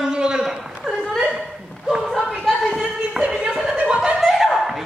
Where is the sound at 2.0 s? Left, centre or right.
Centre.